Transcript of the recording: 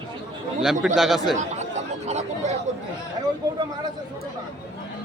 ল্যাম্পির দাগ আছে?